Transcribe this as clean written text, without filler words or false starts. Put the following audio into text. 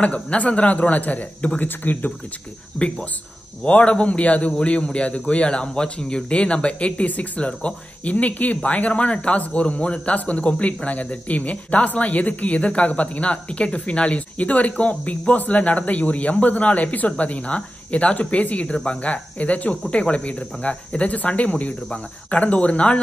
வணக்கம், நான் Chandra Dronacharya. டுபுக்குச்சுக்கு டுபுக்குச்சுக்கு big pass ஓடவும் முடியாது ஒளியவும் முடியாது. கொய்யால I'm வாட்சிங் you day number 86ல இருக்கும். இன்னைக்கு பயங்கரமான டாஸ்க், ஒரு 3 டாஸ்க் வந்து கம்ப்ளீட் பண்ணாங்க இந்த டீமே. டாஸ்க்லாம் எதுக்கு எதற்காக பாத்தீங்கன்னா ticket to finale. இது வரைக்கும் பிக் பாஸ்ல நடந்த ஒரு 80 நாள் எபிசோட் பாத்தீங்கன்னா ஏதாச்சும் பேசிக்கிட்டு இருப்பாங்க, ஏதாச்சும் குட்டை குழப்பிக்கிட்டு இருப்பாங்க, ஏதாச்சும் சண்டை முடிக்கிட்டு இருப்பாங்க. கடந்த ஒரு 4